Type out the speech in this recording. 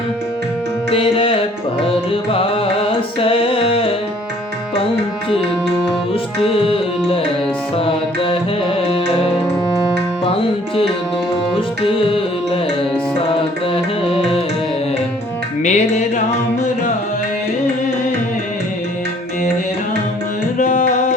تیرے بھرواسے، پنچ دشٹ لے سادہ، پنچ دشٹ لے سادہ۔ میرے رام رائے، میرے رام۔